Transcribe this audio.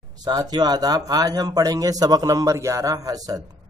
साथियों आदाब, आज हम पढ़ेंगे सबक नंबर 11 हसद।